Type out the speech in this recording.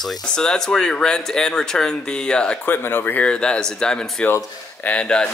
So that's where you rent and return the equipment over here. That is a diamond field. And